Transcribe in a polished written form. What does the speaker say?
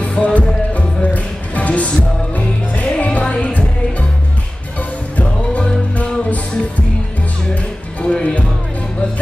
Forever, just slowly day by day. No one knows the future. We're young, but